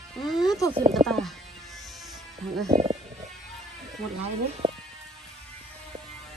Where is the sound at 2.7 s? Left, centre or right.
Right.